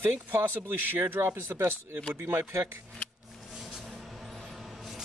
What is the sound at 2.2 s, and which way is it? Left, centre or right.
Speech, right.